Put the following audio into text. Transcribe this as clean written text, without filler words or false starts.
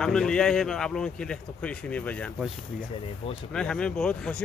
हमने लिया है आप लोगों के लिए, तो कोई इशू नहीं भाईजान। बहुत शुक्रिया। चलिए, बहुत शुक्रिया। नहीं, हमें बहुत खुशी।